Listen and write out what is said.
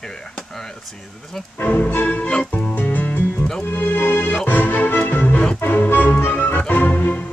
Here we are. Alright, let's see. Is it this one? Nope. Nope. Nope. Nope. Nope.